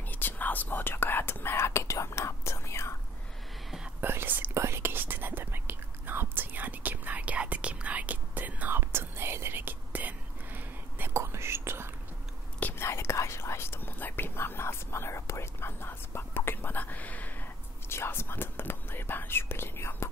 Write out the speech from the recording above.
İçin lazım olacak hayatım, merak ediyorum ne yaptığını ya. Öyle, öyle geçti ne demek? Ne yaptın yani, kimler geldi, kimler gitti, ne yaptın, nerelere gittin, ne konuştun, kimlerle karşılaştın, bunları bilmem lazım, bana rapor etmen lazım. Bak bugün bana hiç yazmadın da bunları, ben şüpheleniyorum.